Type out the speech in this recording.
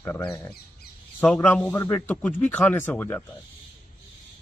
कर रहे हैं। 100 ग्राम ओवरवेट तो कुछ भी खाने से हो जाता है।